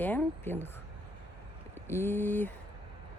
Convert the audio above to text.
Кемпінг і.